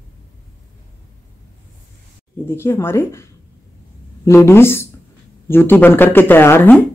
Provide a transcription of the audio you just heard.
ये देखिए हमारे लेडीज जूती बनकर के तैयार हैं।